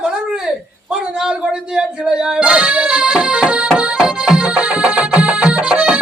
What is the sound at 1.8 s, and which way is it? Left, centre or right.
Music, centre.